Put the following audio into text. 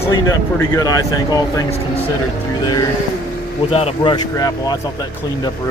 Cleaned up pretty good, I think, all things considered through there. Without a brush grapple, I thought that cleaned up